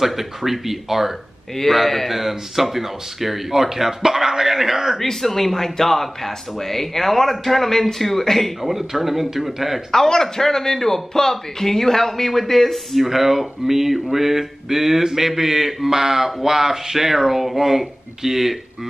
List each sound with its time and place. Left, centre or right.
0.0 s a man's voice: centre
5.2 s speech: centre
8.6 s speech: centre
9.8 s a man's voice: centre
12.9 s speech: centre